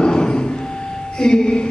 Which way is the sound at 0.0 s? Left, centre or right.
Left.